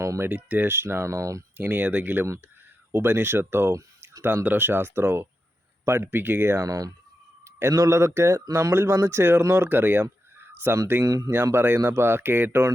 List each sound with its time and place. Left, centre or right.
0.0 s a sound: right
0.3 s speech: right
1.5 s speech: right
6.7 s speech: right
11.0 s speech: right
11.5 s speech: right